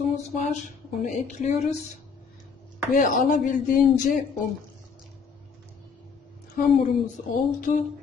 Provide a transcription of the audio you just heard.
Var. Onu ekliyoruz. Ve alabildiğince un. Hamurumuz oldu.